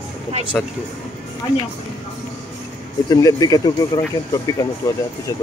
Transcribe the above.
141. Ini yang paling lama. Itu melihat beg tu ke kerangkeng tu, beg anu tu ada tu jatuh.